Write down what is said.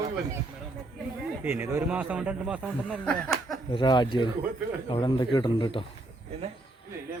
പിന്നെ ഇതൊരു മാസം കൊണ്ട് 2 മാസം കൊണ്ടൊന്നല്ല. രാജ്യം അവിടെ എന്തൊക്കെ ഇടുന്നുണ്ട് കേട്ടോ.